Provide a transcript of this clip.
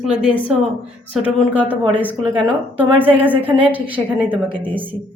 স্কুলে দিয়েছো, ছোটো বোনকে অত বড় স্কুলে কেন? তোমার জায়গা যেখানে ঠিক সেখানেই তোমাকে দিয়েছি।